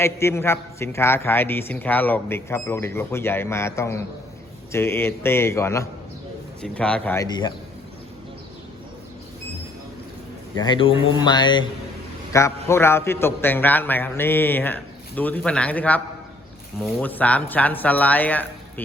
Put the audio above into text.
ไอติมครับ สินค้าขายดีสินค้าหลอกเด็กครับหลอกเด็กหลอกผู้ใหญ่มาต้อง เจอเอเต้ก่อนเนาะ สินค้าขายดีครับ อยากให้ดูมุมใหม่ กับพวกเราที่ตกแต่งร้านใหม่ครับนี่ฮะดูที่ผนังสิครับ หมูสามชั้นสไลด์ฮะ